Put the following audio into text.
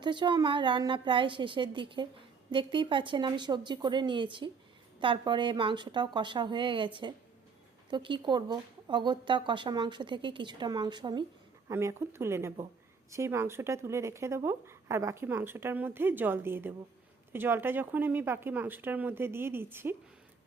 অথচ আমার রান্না প্রায় শেষের দিকে। দেখতেই পাচ্ছেন আমি সবজি করে নিয়েছি, তারপরে মাংসটাও কষা হয়ে গেছে। তো কি করব, অগত্যা কষা মাংস থেকে কিছুটা মাংস আমি এখন তুলে নেব। সেই মাংসটা তুলে রেখে দেবো আর বাকি মাংসটার মধ্যে জল দিয়ে দেবো। তো জলটা যখন আমি বাকি মাংসটার মধ্যে দিয়ে দিচ্ছি,